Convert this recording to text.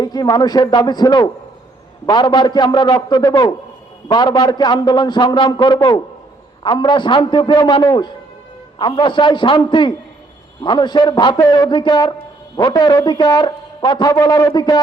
এই কি মানুষের দাবি ছিল? বারবার কি আমরা রক্ত দেব? বারবার কি আন্দোলন সংগ্রাম করব? আমরা শান্তিপ্রিয় মানুষ, আমরা চাই শান্তি, মানুষের ভাতের অধিকার, ভোটের অধিকার, কথা বলার অধিকার।